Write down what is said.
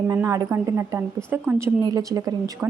ఏమైనా అడుగంటినట్టు అనిపిస్తే కొంచెం నీళ్ళు చిలకరించుకొని.